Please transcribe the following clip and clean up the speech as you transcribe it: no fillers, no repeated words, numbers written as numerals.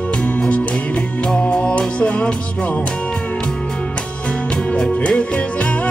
I stay because I'm strong. The truth is.